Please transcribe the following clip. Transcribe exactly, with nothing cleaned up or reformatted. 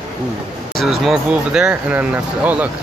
Ooh. So there's more pool over there, and then after, oh look.